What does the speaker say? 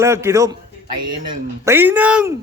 เลิกกี่ทุ่ม ตีหนึ่ง ตีหนึ่ง